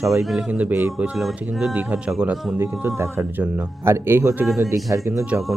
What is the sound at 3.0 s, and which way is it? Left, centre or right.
Speech, right.